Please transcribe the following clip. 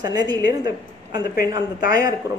சன்னதியிலேருந்து அந்த பெண் அந்த தாயாருக்கு.